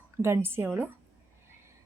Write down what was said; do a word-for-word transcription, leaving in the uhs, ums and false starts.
ಗಂಡಸಿ ಅವಳು.